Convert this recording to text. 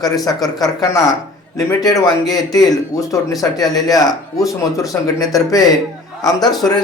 सहकारी साखर कारखाना लिमिटेड वांगे येथील ऊस तोडणीसाठी आलेल्या ऊस मजूर संघटनेतर्फे आमदार सुरेश.